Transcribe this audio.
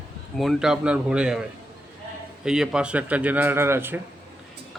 মনটা আপনার ভরে যাবে। এই যে পাশে একটা জেনারেটর আছে।